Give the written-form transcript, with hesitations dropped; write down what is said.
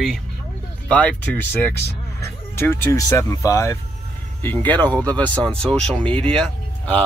526-2275. You can get a hold of us on social media.